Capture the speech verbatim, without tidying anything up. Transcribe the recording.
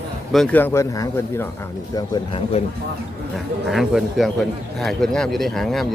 เบิ่งเครื่องเพิ่นหางเพิ่นพี่น้องอ้าวนี่เครื่องเพิ่นหางเพิ่น อ่ะหางเพิ่นเครื่องเพิ่นถ่ายเพิ่นงามอยู่ได้หางงามอยู่.